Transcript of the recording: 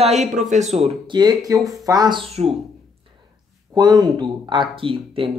Aí, professor, o que que eu faço quando aqui temos